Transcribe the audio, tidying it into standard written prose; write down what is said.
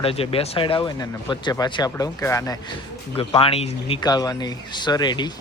આપણે જે બેસાડ્યા હોય ને એને વચ્ચે પાછી આપણે શું કહેવાય, આને પાણી નીકાળવાની સરેડી.